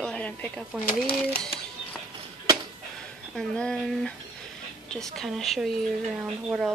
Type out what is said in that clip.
Go ahead and pick up one of these, and then just kind of show you around what all.